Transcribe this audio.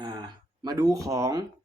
มาดูของ